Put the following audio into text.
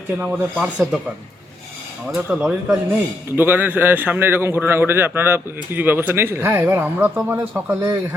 আমাদের পার্সের দোকান, আমাদের তো লরির কাজ নেই। দোকানের সামনে এরকম ঘটনা ঘটেছে, আপনারা কিছু ব্যবস্থা নিয়েছিলেন? হ্যাঁ, এবার আমরা তো মানে সকালে।